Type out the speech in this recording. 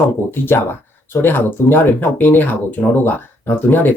င်းကို သိကြပါဆိုတဲ့ဟာကို သူများတွေ မြှောက်ပင့်တဲ့ဟာကို ကျွန်တော်တို့ကနော် သူများတွေ